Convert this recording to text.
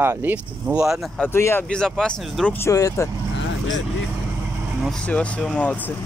А, лифт? Ну ладно. А то я безопасность, вдруг что это? А, нет, лифт. Ну все, все, молодцы.